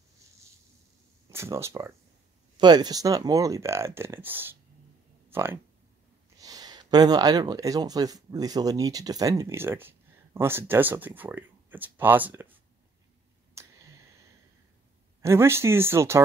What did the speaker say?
For the most part. But if it's not morally bad, then it's fine. But I don't really, really feel the need to defend music unless it does something for you. It's positive. And I wish these little